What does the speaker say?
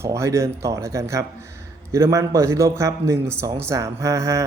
ขอให้เดินต่อแล้วกันครับ เยอรมันเปิดที่ลบครับ 1 2 3 5 5